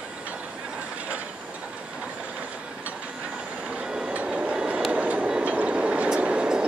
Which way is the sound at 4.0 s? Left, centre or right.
Right.